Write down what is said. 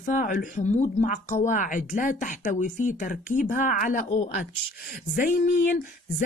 تفاعل حموض مع قواعد لا تحتوي في تركيبها على OH. زي مين؟ زي